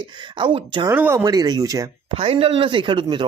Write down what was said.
આવું જાણવા મળી રહ્યું છે, ફાઇનલ નથી ખેડૂત મિત્રો.